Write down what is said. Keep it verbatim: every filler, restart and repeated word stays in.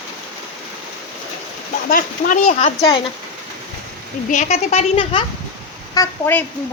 বাবা, আমার এই হাত যায় না, বেঁকাতে পারি না হাত। থাক, পরে।